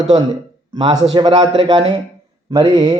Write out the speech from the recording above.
మాస శివరాత్రి కానీ మరి.